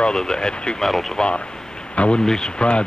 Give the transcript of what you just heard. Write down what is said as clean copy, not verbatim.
Brother that had two Medals of Honor. I wouldn't be surprised.